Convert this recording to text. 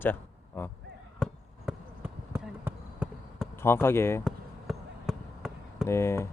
자, 정확하게. 네.